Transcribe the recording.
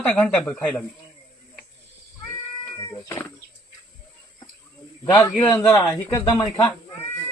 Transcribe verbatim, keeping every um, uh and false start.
आता घंटाभर खायला मी घास गिळण जरा, हिकत दमाने खा.